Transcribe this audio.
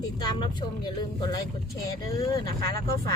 ติดตามรับชมอย่าลืมกดไลค์กดแชร์เด้อนะคะ แล้วก็ฝาก